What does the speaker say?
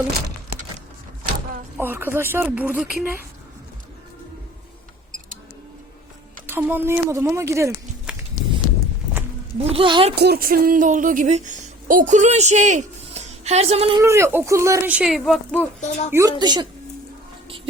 Arkadaşlar, buradaki ne? Tam anlayamadım ama gidelim. Burada her korku filminde olduğu gibi okulun şeyi, her zaman olur ya okulların şeyi, bak bu yurt dışı.